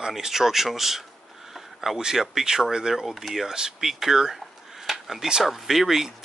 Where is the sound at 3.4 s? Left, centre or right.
Centre.